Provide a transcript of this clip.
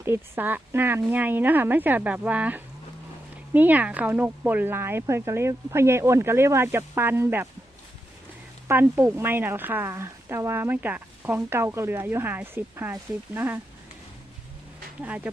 ติดสระน้ำใหญ่เนาะคะมันจะแบบว่า มีหญ้าเขานกปนหลายเพิ่นก็เลยพ่อใหญ่อ้นก็เลยว่าจะปั้นแบบ ปั้นปลูกใหม่น่ะล่ะค่ะ แต่ว่ามันกะของเก่าก็เหลืออยู่50 50นะคะ อาจจะ